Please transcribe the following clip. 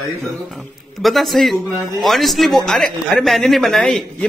तो बता सही, ऑनेस्टली वो, अरे अरे मैंने नहीं बनाई ये।